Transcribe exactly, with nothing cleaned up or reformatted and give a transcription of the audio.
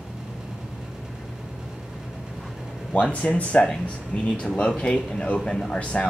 Once in settings, we need to locate and open our sound.